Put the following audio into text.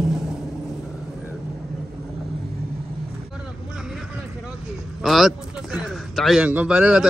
Ah, está bien, compadre.